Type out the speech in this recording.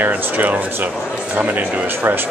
Terrence Jones coming into his freshman.